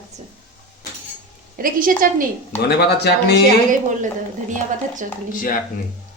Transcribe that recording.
আচ্ছা, এটা কিসের চাটনি? ধনে পাতার চাটনি। আগেই বললে তো, ধনিয়া পাতার চাটনি। চাটনি।